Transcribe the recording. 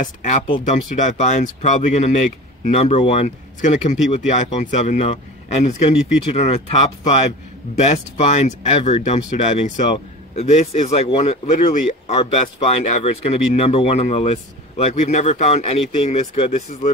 Apple dumpster dive finds, probably gonna make number one. It's gonna compete with the iPhone 7 though, and it's gonna be featured on our top 5 best finds ever dumpster diving. So this is like one, literally our best find ever. It's gonna be number one on the list. Like, we've never found anything this good. This is